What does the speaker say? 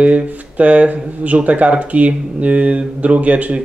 W te żółte kartki drugie, czy